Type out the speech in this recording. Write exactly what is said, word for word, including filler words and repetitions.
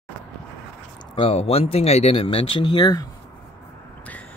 Oh, one thing I didn't mention here.